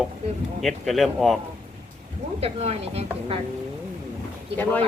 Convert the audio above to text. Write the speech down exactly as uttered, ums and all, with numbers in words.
เริ่มออก เห็ดก็เริ่มออก โอ้จักหน่อยนี่แห้งสิคัก กิน จักหน่อย